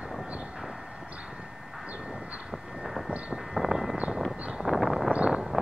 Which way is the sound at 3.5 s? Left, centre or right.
Centre.